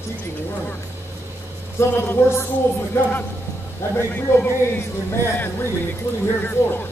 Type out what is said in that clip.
Teaching and learning. Some of the worst schools in the country have made real gains in math and reading, including here in Florida.